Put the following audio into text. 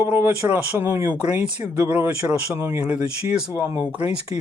Доброго вечора, шановні українці, доброго вечора, шановні глядачі. З вами український.